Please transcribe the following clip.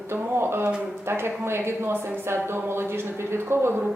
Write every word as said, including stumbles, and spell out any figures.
Тому, ем, так як ми відносимося до молодіжно-підліткової групи,